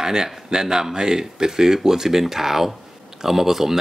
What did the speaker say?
เนี่ยแนะนำให้ไปซื้อปูนซีเมนต์ขาวเอามาผสม